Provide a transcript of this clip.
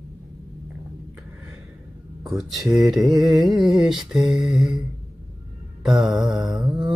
कुछ रिश्ते।